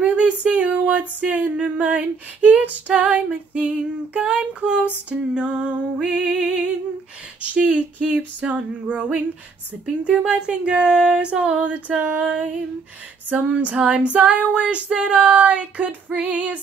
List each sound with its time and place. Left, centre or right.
0.0 s a sound: right
2.0 s female singing: right
7.4 s female singing: right
10.0 s female singing: right
12.0 s female singing: right
13.7 s female singing: right